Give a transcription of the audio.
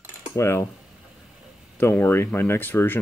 Well, don't worry, my next version